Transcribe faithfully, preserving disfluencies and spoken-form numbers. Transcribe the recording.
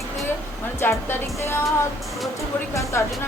থেকে, মানে চার তারিখ থেকে আমার হচ্ছে পরীক্ষা, তার জন্য।